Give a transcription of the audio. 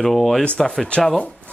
Pero ahí está fechado.